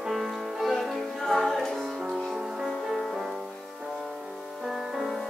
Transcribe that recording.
Recognize.